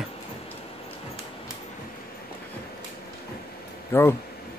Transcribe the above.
Go.